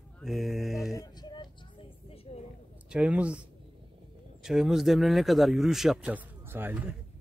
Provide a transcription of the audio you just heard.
Çayımız demlenene kadar yürüyüş yapacağız sahilde.